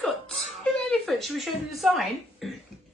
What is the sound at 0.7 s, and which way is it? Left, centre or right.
Speech, centre.